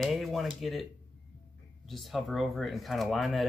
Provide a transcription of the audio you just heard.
May want to get it, just hover over it and kind of line that